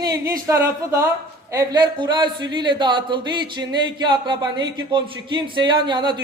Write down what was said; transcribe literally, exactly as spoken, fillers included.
İlginç tarafı da evler kura usulüyle dağıtıldığı için ne iki akraba ne iki komşu kimse yan yana.